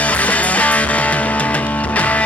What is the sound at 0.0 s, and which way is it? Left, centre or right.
Music, left.